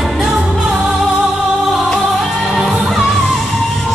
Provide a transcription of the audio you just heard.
No more.